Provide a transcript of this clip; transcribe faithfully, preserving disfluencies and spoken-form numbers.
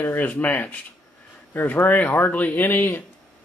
Is matched. There's very hardly any.